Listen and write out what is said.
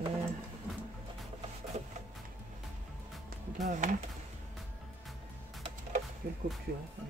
그 다음에 벨크로.